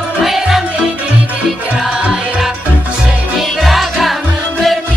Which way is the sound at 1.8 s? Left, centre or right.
Centre.